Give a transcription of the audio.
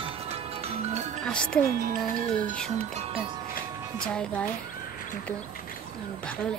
আমি আসতে পারি নাই এই সুন্দর একটা জায়গায়, কিন্তু ভালো।